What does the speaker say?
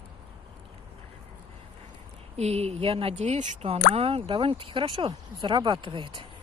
И я надеюсь, что она довольно-таки хорошо зарабатывает.